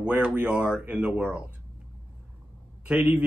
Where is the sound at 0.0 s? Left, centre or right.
Right.